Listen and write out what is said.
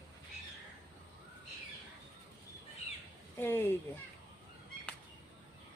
এই যে।